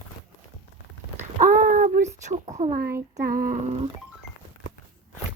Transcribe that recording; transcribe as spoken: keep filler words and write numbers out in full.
Aa, burası çok kolaydı.